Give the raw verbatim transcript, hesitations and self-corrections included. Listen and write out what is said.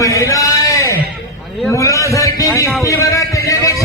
महिला आहे, मुलासारखी दिसती बघा त्याच्यापेक्षा.